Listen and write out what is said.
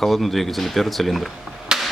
Холодного двигателя, первый цилиндр.